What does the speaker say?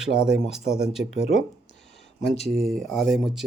ఆదాయం వస్తుందని చెప్పారు. మంచి ఆదాయం వచ్చే.